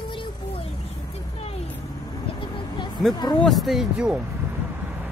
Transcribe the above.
Больше, ты правильно. Это как раз Мы просто идем.